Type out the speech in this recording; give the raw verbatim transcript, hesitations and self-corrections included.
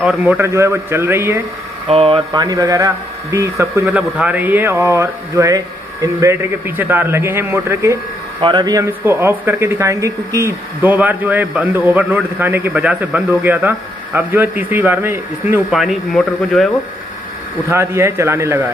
और मोटर जो है वो चल रही है और पानी वगैरह भी सब कुछ मतलब उठा रही है। और जो है इन्वर्टर के पीछे तार लगे हैं मोटर के। और अभी हम इसको ऑफ करके दिखाएंगे क्योंकि दो बार जो है बंद ओवरलोड दिखाने की वजह से बंद हो गया था। अब जो है तीसरी बार में इसने पानी मोटर को जो है वो उठा दिया है, चलाने लगा है।